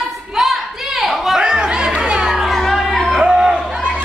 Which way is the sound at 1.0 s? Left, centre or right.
Centre.